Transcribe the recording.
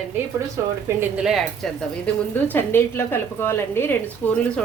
అండి. ఇప్పుడు సోడిపిండి ఇందులో యాడ్ చేద్దాం. ఇది ముందు చన్నీటిలో కలుపుకోవాలండి. 2 స్పూన్లు.